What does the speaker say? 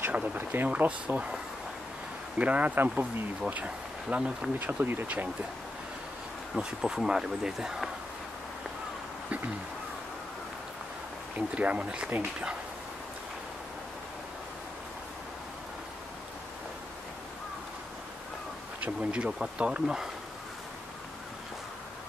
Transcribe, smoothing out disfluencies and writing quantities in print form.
Perché è un rosso granata un po' vivo, cioè l'hanno verniciato di recente. Non si può fumare, vedete? Entriamo nel tempio. Facciamo un giro qua attorno.